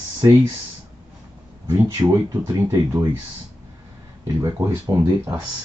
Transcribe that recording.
6,2832. Ele vai corresponder a